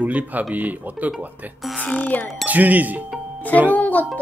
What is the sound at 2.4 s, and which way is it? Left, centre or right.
Speech, right.